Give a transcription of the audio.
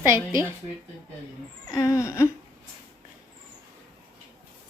ಐತಿ. ಸ್ವೀಟ್ ತಿಂತಾ ಇದೀನಿ. ಹ್ಮ್.